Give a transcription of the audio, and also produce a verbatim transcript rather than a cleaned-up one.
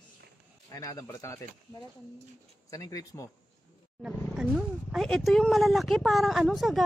Ay na, Adam, balatan natin. Balatan mo. Saan yung grapes mo? Ano? Ay, ito yung malalaki. Parang ano sa.